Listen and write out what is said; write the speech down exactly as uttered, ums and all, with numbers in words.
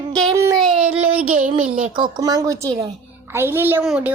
Game ഒരു ഗെയിമില്ലേ, കൊക്കുമാങ്കൂച്ചിയിലെ, അതിലില്ലേ മുടി.